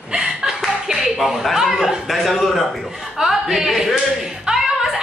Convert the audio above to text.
Ok. Vamos, da el saludo rápido. Ok. Hoy vamos